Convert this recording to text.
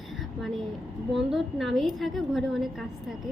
মানে বন্ধ নামেই থাকে, ঘরে অনেক কাজ থাকে।